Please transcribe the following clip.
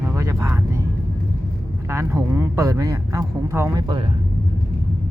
เราก็จะผ่านนี่ ร้านหงเปิดไหมเนี่ย เอ้าหงทองไม่เปิดเหรอ?